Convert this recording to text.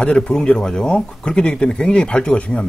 자재를 불응제라고 하죠. 그렇게 되기 때문에 굉장히 발주가 중요합니다.